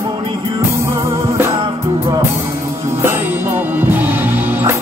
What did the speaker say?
Only human after all. Don't put your blame on me.